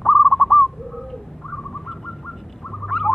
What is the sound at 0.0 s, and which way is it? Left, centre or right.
Bird, centre.